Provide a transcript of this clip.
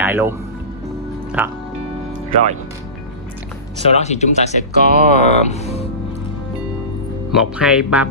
Dài luôn. Đó. Rồi sau đó thì chúng ta sẽ có 1 2 3.